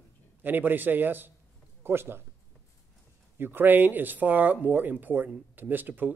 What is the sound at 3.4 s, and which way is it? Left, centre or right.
Speech, right.